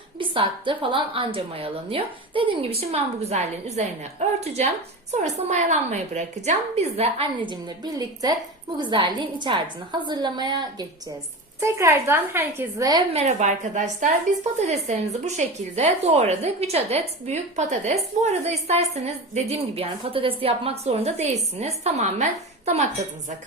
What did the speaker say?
Bir saatte falan anca mayalanıyor. Dediğim gibi şimdi ben bu güzelliğin üzerine örteceğim. Sonrasında mayalanmaya bırakacağım. Biz de anneciğimle birlikte bu güzelliğin iç harcını hazırlamaya geçeceğiz. Tekrardan herkese merhaba arkadaşlar. Biz patateslerimizi bu şekilde doğradık. 3 adet büyük patates. Bu arada isterseniz dediğim gibi yani patates yapmak zorunda değilsiniz. Tamamen damak tadınıza.